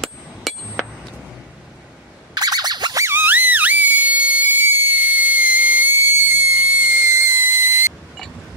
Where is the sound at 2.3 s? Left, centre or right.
Right.